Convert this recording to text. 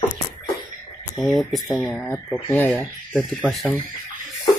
Ini pistonnya, bloknya ya, sudah dipasang.